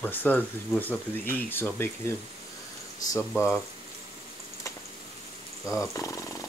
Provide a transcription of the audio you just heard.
My son, he wants something to eat, so I'm making him some.